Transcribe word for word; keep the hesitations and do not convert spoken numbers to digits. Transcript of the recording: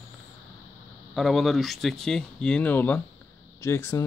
Arabalar üçteki yeni olan Jackson.